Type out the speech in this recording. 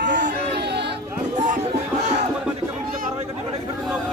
यार वो बात फिर वही बात है, मुकदमा लिख के तुझे कार्रवाई करनी पड़ेगी फिर तुम लोग।